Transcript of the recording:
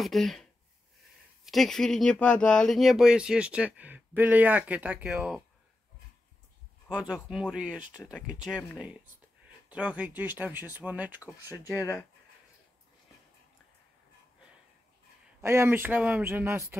W tej chwili nie pada, ale niebo jest jeszcze byle jakie, takie o. Chodzą chmury jeszcze, takie ciemne jest. Trochę gdzieś tam się słoneczko przedziera. A ja myślałam, że nas to